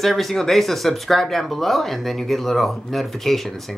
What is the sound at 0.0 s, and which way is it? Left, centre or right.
A child's voice, centre.